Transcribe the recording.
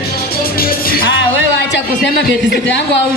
Ah, wewe acha kusema bedsitter yangu au.